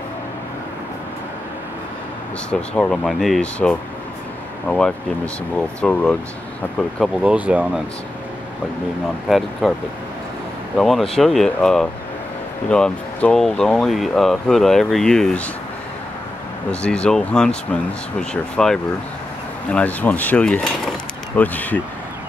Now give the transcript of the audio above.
This stuff's hard on my knees, so my wife gave me some little throw rugs. I put a couple of those down, and it's like being on padded carpet. But I want to show you, you know, I'm told the only hood I ever used was these old Huntsmans, which are fiber. And I just want to show you what you.